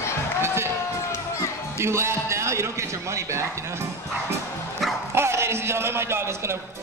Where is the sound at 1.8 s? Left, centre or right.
Right.